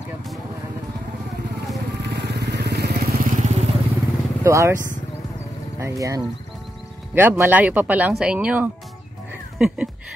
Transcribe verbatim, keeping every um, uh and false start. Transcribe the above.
Two hours. Ayan. Gab, malayo pa pala ang sa inyo.